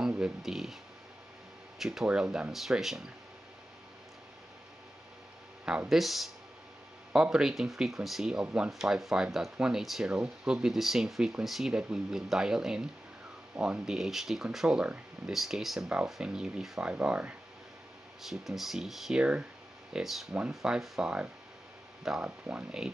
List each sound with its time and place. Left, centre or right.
0.2 s speech: centre
1.8 s speech: centre
5.9 s speech: centre
18.2 s speech: centre